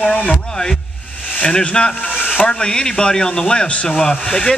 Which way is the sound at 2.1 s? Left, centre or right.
Left.